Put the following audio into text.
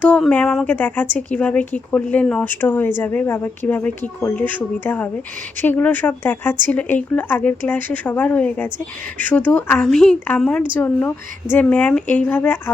তো ম্যাম আমাকে দেখাচ্ছে কিভাবে কি করলে নষ্ট হয়ে যাবে বা কীভাবে কি করলে সুবিধা হবে, সেগুলো সব দেখাচ্ছিল। এইগুলো আগের ক্লাসে সবার হয়ে গেছে, শুধু আমি আমার জন্য যে ম্যাম এইভাবে।